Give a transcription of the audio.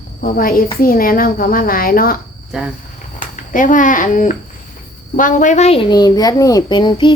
เพราะว่า FC แนะนำเขามาหลายเนาะ จ้า แต่ว่าอันวางไว้ไว้นี่เดือนนี้เป็นพี่